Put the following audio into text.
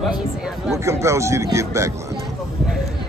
Amazing. I love What compels you to give back, Lonnie?